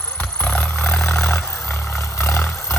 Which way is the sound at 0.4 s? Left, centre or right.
Left.